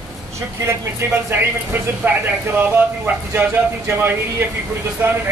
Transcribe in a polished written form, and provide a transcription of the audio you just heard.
شكلت من قبل زعيم الحزب بعد اعتراضات واحتجاجات جماهيرية في كردستان.